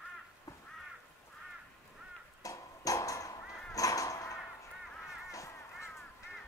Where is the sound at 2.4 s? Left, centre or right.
Left.